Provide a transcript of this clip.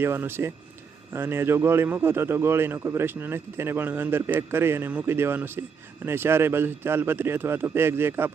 દેવાનું છે. અને જો ગોળી મૂકો તો ગોળીનો કોઈ પ્રશ્ન નથી, તેને પણ અંદર પેક કરી અને મૂકી દેવાનું છે. અને ચારે બાજુ તાલપત્રી અથવા તો પેક જે કાપડ.